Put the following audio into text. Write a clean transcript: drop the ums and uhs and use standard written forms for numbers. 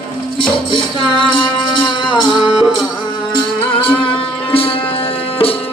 Krishna.